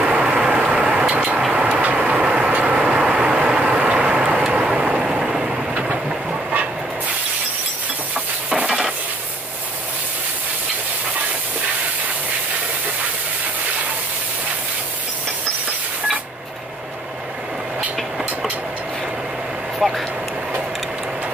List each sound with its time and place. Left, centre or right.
0.0 s vehicle: right
0.6 s a sound: right
1.0 s a sound: right
1.8 s vehicle: right
3.0 s vehicle: right
19.8 s vehicle: centre